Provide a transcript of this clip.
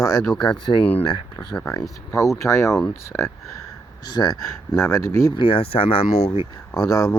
Edukacyjne, proszę Państwa, pouczające, że nawet Biblia sama mówi o domu.